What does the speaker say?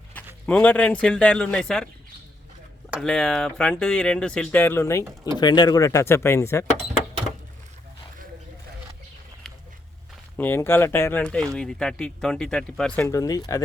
ముంగట రెండు సిల్ టైర్లు ఉన్నాయి సార్. అట్లా ఫ్రంట్ రెండు సిల్ టైర్లు ఉన్నాయి. ఈ ఫెండర్ కూడా టచ్ అప్ అయింది సార్. వెనకాల టైర్లు అంటే ఇది 20-30% ఉంది. అదే.